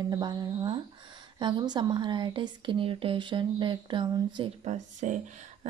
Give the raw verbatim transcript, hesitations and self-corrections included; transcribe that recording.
බලනවා. ඒ වගේම සමහර අයට ස්කින් ඉරිටේෂන්, බ්‍රේක්ඩවුන්ස්, ඊට පස්සේ.